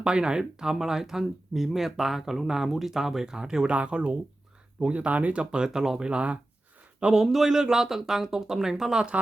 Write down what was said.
ไปไหนทำอะไรท่านมีเมตตากรุณามุทิตาเบกขาเทวดาเขารู้ ดวงชะตานี้จะเปิดตลอดเวลา แล้วผมด้วยเรื่องราวต่างๆ ตกตำแหน่งพระราชา